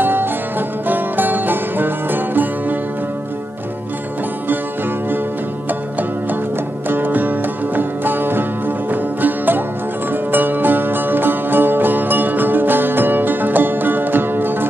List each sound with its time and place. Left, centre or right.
0.0 s music: right
6.9 s music: right